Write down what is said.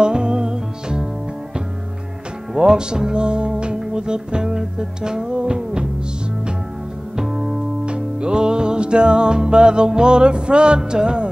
Walks along with a pair of the dogs, goes down by the waterfront.